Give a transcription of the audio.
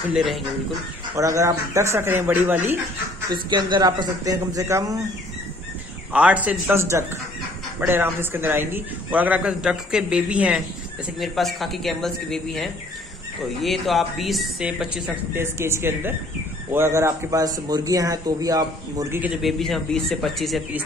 खुले रहेंगे बिल्कुल। और अगर आप डक्स रख रहे हैं बड़ी वाली, तो इसके अंदर आप रख सकते हैं कम से कम 8 से 10 डक बड़े आराम से इसके अंदर आएंगी। और अगर आपके पास डक के बेबी हैं, जैसे कि मेरे पास खाकी कैम्बल्स के बेबी हैं, तो ये तो आप 20 से 25 रख सकते हैं इस केज के अंदर। और अगर आपके पास मुर्गियां हैं तो भी आप मुर्गी के जो बेबीज हैं 20 से 25 या 30।